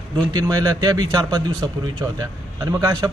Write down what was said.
2-3 महिला त्या बी 4-5 दिवसापूर्वीच्या होत्या आणि मग अशा.